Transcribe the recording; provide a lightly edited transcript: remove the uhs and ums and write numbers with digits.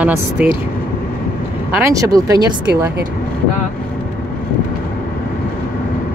Монастырь. А раньше был пионерский лагерь. Да.